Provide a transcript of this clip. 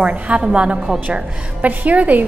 Have a monoculture. But here they